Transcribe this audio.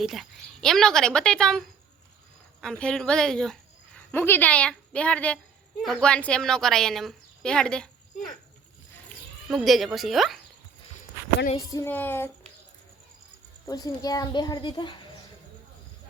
દીધા. એમ ન કરે, બતાય તો આમ આમ ફેરવીને બતાવી દેજો. મૂકી દે અહીંયા, બેહાડ દે. ભગવાન છે, એમ ન કરાય એને. બેહાડ દે, મૂકી દેજે પછી હો. ગણેશજીને તુલસીને ક્યાં આમ બેહાડ દીધા.